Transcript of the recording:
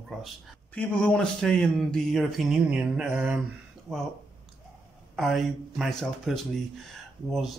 Cross. People who want to stay in the European Union, well, I myself personally was